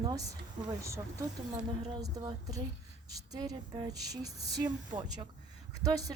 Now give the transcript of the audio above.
У нас вийшов. Тут у мене раз, два, три, чотири, п'ять, шість, сім почок. Хтось